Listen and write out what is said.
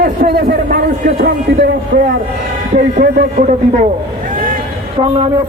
দেশের মানুষকে শান্তিতে বাস করার সেই সৌভাগ্যটা দিব। সংগ্রামী।